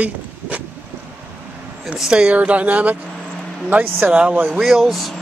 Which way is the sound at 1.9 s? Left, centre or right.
Centre.